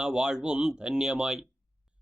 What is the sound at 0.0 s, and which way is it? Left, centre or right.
Speech, centre.